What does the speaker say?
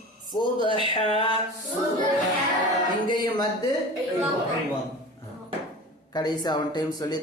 சுப்ஹா. இங்கேயும் மத்து கடைசியா ஒன் டைம் சொல்லி.